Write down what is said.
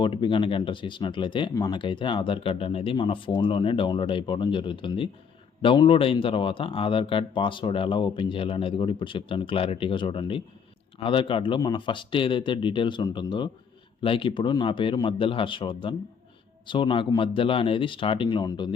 OTP కనుక enter చేసినట్లయితే మనకైతే ఆధార్ కార్డ్ అనేది మన ఫోన్లోనే డౌన్లోడ్ అయిపోవడం జరుగుతుంది. డౌన్లోడ్ అయిన తర్వాత ఆధార్ కార్డ్ పాస్వర్డ్ ఎలా ఓపెన్ చేయాలనేది కూడా ఇప్పుడు చెప్తాను, క్లారిటీగా చూడండి. ఆధార్ కార్డులో మన ఫస్ట్ ఏదైతే డీటెయిల్స్ ఉంటుందో, లైక్ ఇప్పుడు నా పేరు మద్దెల హర్షవర్ధన్. సో నాకు మద్దెల అనేది స్టార్టింగ్లో ఉంటుంది.